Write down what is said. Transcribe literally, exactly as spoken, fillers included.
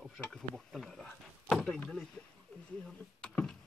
Och försöker få bort den där. Korta in det lite. Vi ser här.